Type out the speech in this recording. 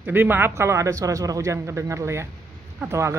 Jadi maaf kalau ada suara-suara hujan kedengar lah ya, atau agak.